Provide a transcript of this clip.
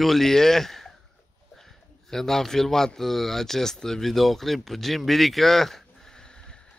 Iulie, când am filmat acest videoclip, Gimbirică.